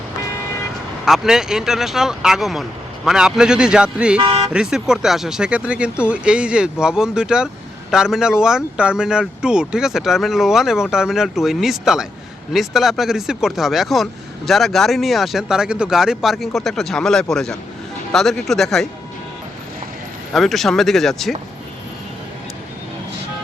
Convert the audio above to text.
আপনি ইন্টারন্যাশনাল আগমন, মানে আপনি যদি যাত্রী রিসিভ করতে আসেন, সেক্ষেত্রে কিন্তু এই যে ভবন দুইটার টার্মিনাল 1, টার্মিনাল 2, ঠিক আছে, টার্মিনাল 1 এবং টার্মিনাল 2, এই নিচতলায় আপনাকে রিসিভ করতে হবে। এখন যারা গাড়ি নিয়ে আসেন তারা কিন্তু গাড়ি পার্কিং করতে একটা ঝামেলায় পড়ে যান। তাদেরকে একটু দেখাই, আমি একটু সামনের দিকে যাচ্ছি।